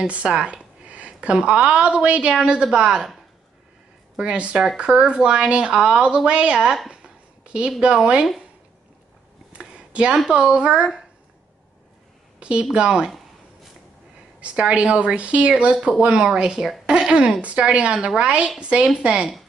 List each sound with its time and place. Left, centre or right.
0.0 s a woman's voice: right
4.2 s a woman's voice: right
6.9 s a sound: right
7.8 s a woman's voice: right
9.8 s a sound: right
10.1 s speech: centre
12.4 s a woman's voice: right
14.4 s a woman's voice: right